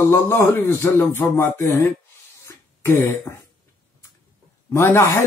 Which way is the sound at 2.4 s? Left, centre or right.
Left.